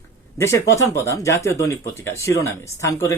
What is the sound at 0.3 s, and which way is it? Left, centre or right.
Speech, centre.